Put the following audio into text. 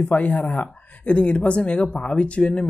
හරහා. ඉතින් ඊට පස්සේ මේක පාවිච්චි වෙන්නේ.